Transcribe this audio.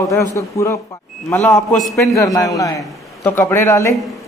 होता है उसका पूरा, मतलब आपको स्पिन करना है उन्हें। तो कपड़े डाले।